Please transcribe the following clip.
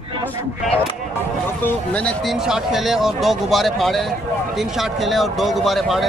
दोस्तों मैंने 3 शॉट खेले और 2 गुब्बारे फाड़े, 3 शॉट खेले और 2 गुब्बारे फाड़े।